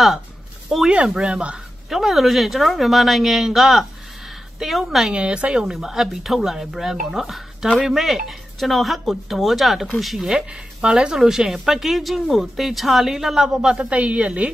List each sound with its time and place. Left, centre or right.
0.8 s a woman's voice: centre
1.9 s speech: centre
5.1 s speech: right; by 10.2 s centre
10.2 s speech: centre
13.5 s a woman's voice: centre